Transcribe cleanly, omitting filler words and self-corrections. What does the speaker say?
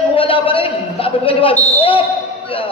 Wala pa rin. Number 21. Oh!